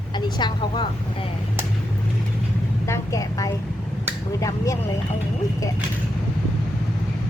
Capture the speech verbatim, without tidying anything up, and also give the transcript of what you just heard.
อันนี้ช่างเขาก็แอบ นั่งแกะไป มือดำเมี่ยงเลยเอาอุ้ยแกะ